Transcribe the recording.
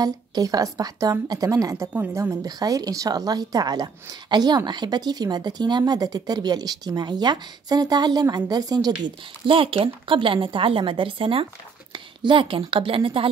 كيف أصبحتم؟ أتمنى أن تكونوا دوما بخير إن شاء الله تعالى. اليوم أحبتي في مادتنا مادة التربية الاجتماعية سنتعلم عن درس جديد، لكن قبل أن نتعلم.